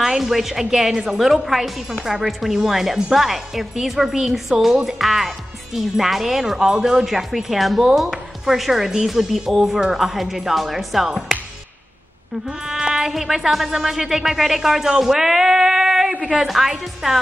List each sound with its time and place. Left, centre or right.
0.0 s a woman's voice: centre
12.4 s speech: centre
16.4 s a woman's voice: centre